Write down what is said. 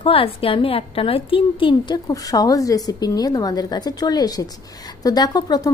আজকে আমি একটা নয় তিনটে খুব সহজ রেসিপি নিয়ে তোমাদের কাছে চলে এসেছি। তো দেখো, প্রথম